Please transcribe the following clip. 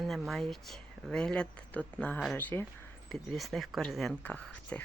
Вони мають вигляд тут на гаражі в підвісних корзинках цих.